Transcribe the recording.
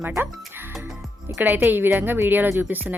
ఇక్కడైతే ఈ విధంగా వీడియోలో చూపిస్తున్న.